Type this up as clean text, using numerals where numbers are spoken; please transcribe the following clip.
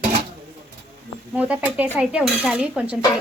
మూత పెట్టేసి అయితే ఉంచాలి కొంచెం.